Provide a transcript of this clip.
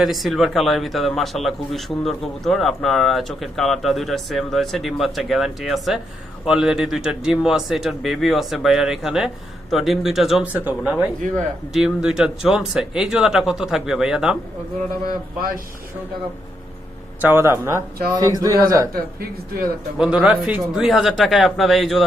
Silver কালারের ভিতরে মাশাআল্লাহ খুবই সুন্দর কবুতর। আপনার চোখের কালারটা দুইটা সেম রয়েছে, ডিম বাচ্চা গ্যারান্টি আছে। অলরেডি দুইটা ডিমও আছে, এটার বেবিও আছে ভাইয়ার এখানে। তো ডিম দুইটা জমছে তো না ভাই? জি ভাইয়া। ডিম দুইটা জমছে। এই জোড়াটা কত থাকবে ভাইয়া দাম? ওই জোড়াটা ভাইয়া 2200 টাকা। চাওয়া দাম না? ফিক্স 2000। ফিক্স 2000 টাকা। বন্ধুরা, ফিক্স 2000 টাকায় আপনারা এই জোড়া।